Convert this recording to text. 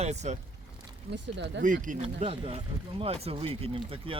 Мы сюда, да? Выкинем, да, отломается, выкинем. Так я.